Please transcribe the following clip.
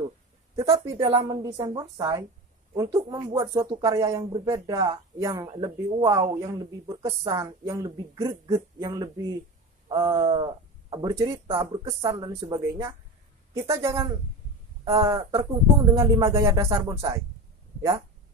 Tetapi dalam mendesain bonsai, untuk membuat suatu karya yang berbeda, yang lebih wow, yang lebih berkesan, yang lebih greget, yang lebih bercerita, berkesan dan sebagainya, kita jangan terkungkung dengan 5 gaya dasar bonsai, ya.